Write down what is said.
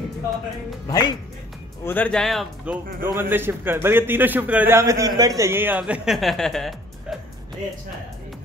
भाई उधर जाएं आप, दो बंदे शिफ्ट कर, बल्कि तीनों शिफ्ट कर जाए, हमें 3 बेड चाहिए यहाँ पे। अच्छा है।